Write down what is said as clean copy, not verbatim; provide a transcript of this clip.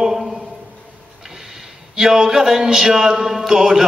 Y ahogada en llanto.